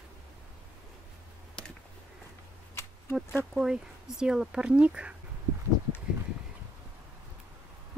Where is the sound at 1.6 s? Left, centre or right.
Centre.